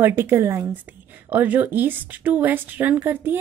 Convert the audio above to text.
Vertical lines थी, और जो east to waste run करती है।